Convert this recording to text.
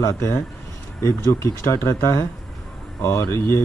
आते हैं, एक जो किक स्टार्ट रहता है और ये।